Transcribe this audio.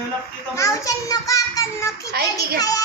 मावशी नको, आपण. हाय की.